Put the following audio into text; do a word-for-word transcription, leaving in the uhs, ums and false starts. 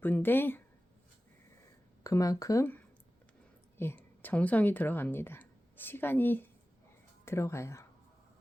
예쁜데 그만큼 예, 정성이 들어갑니다. 시간이 들어가요.